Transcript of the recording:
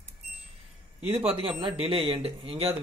இது பார்த்தீங்க அப்படின்னா டிலே எண்டு, எங்கேயாவது.